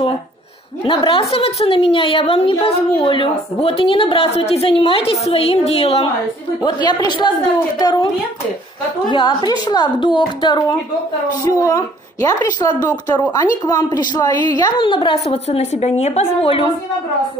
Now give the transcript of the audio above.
Набрасываться на меня я вам не позволю. Вот и не набрасывайтесь, занимайтесь своим делом. Вот я пришла к доктору. Я пришла к доктору. Все. Я пришла к доктору, а не к вам пришла. И я вам набрасываться на себя не позволю.